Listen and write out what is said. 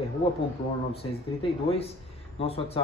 Rua Pamplona 932. Nosso WhatsApp.